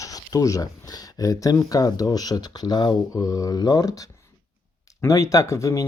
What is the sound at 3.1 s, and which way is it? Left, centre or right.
Speech, left.